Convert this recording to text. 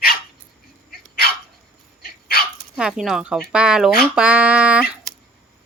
พาพี่น้องเข้าป่าหลงป่า